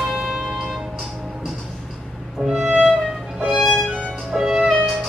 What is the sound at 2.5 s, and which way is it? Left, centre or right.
Music, centre.